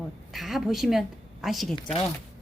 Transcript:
다 보시면 아시겠죠?